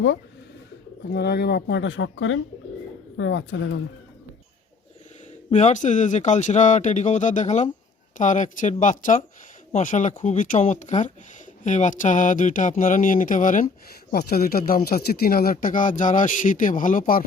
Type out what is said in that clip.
আপনারা আগে বাপ মাটা শখ করেন, পরে বাচ্চা দেখাবো। ভিউয়ার্স, এই যে কালশিরা টেডি কবুতর দেখালাম, তার এক সেট বাচ্চা, মাশাআল্লাহ খুবই চমৎকার। এই বাচ্চা দুইটা আপনারা নিয়ে নিতে পারেন। বাচ্চা দুইটার দাম চাচ্ছি 3000 টাকা। যারা শীতে ভালো।